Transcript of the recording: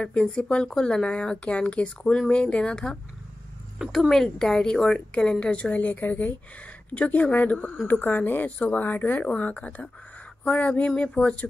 Principal को लनाया और ज्ञान के स्कूल में देना था, तो मैं डायरी और कैलेंडर जो है लेकर गई, जो कि हमारे दुकान है शोभा हार्डवेयर, वहाँ का था। और अभी मैं पहुँच चुकी।